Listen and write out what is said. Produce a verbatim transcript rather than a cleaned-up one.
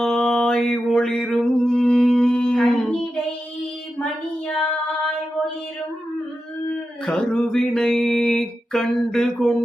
ஒளிரும். கண்ணிடை மணியாய் ஒளிரும். கருவினை கண்டு.